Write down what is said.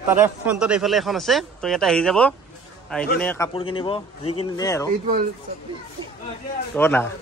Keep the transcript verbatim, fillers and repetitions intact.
তাৰে ফ্ৰণ্টত এইফালে এখন আছে, তো ইয়াতে আহি যাব, আহি কিনে কাপোৰ কিনিব, যি কিনিলে আৰু। তো না।